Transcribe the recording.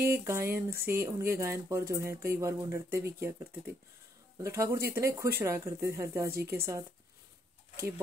गायन से, उनके गायन पर जो है कई बार वो नृत्य भी किया करते थे। मतलब ठाकुर जी इतने खुश रहा करते थे हरिदास जी के साथ कि।